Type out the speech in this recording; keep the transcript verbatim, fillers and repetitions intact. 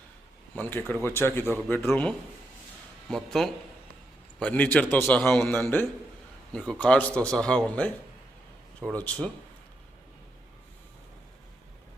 మనకి ఇక్కడికి వచ్చాక ఇది ఒక బెడ్రూము. మొత్తం ఫర్నిచర్తో సహా ఉందండి. మీకు కార్డ్స్తో సహా ఉన్నాయి, చూడొచ్చు.